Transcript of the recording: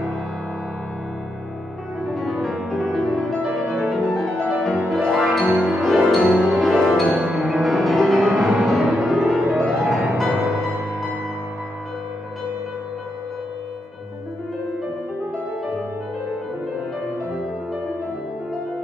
(no speech)